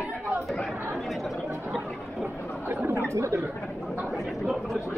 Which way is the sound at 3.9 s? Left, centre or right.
Centre.